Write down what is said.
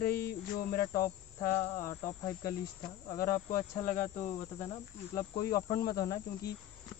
रही जो मेरा टॉप था, टॉप 5 का लिस्ट था। अगर आपको अच्छा लगा तो बता देना, मतलब कोई ऑफेंड मत होना, क्योंकि।